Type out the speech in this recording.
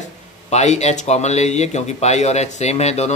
pi h common ले लीजिए क्योंकि पाई और एच सेम है दोनों।